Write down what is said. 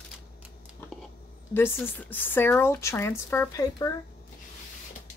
This is Saral transfer paper.